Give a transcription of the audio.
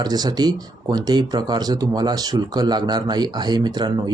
अर्जासाठी कोणत्याही प्रकारचं तुम्हाला शुल्क लागणार नाही आहे मित्रांनो.